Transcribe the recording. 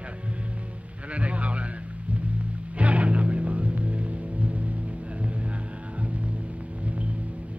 ได้ข่าวแล้วนะ